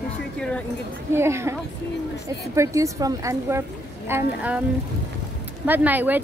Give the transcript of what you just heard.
Here, it's produced from Antwerp, and but my wedding.